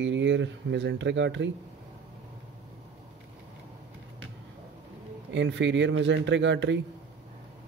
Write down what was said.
Superior mesenteric artery, inferior mesenteric artery.